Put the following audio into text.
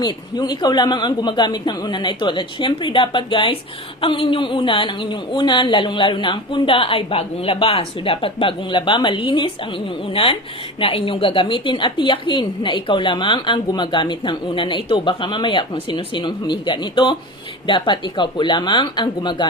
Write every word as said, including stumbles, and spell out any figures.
Yung ikaw lamang ang gumagamit ng unan na ito. At syempre dapat guys, ang inyong unan, ang inyong unan, lalong-lalo na ang punda ay bagong laba. So dapat bagong laba, malinis ang inyong unan na inyong gagamitin at tiyakin na ikaw lamang ang gumagamit ng unan na ito. Baka mamaya kung sino-sinong humiga nito, dapat ikaw po lamang ang gumagamit.